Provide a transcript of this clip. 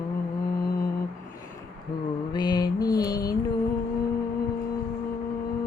ಹೂವೇ ನೀನು.